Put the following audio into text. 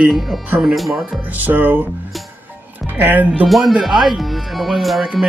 Being a permanent marker. So, and the one that I use and the one that I recommend